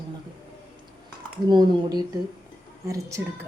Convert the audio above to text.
മുളക്, ഇത് മൂന്നും കൂടിയിട്ട് അരച്ചെടുക്കുക.